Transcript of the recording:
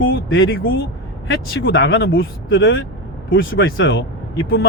내리고 헤치고 나가는 모습들을 볼 수가 있어요. 이뿐만